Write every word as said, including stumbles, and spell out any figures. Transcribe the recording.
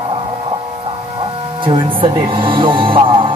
เชิญเสด็จลงมา